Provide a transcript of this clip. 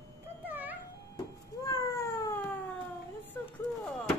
Wow, that's so cool.